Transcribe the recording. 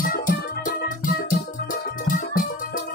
(no speech)